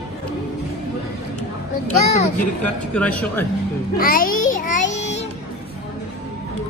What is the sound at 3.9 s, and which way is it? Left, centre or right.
Child singing, left.